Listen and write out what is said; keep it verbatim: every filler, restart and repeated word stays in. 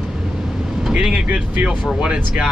Getting a good feel for what it's got.